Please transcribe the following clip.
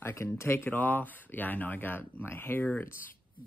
I can take it off. Yeah, I know I got my hair, it's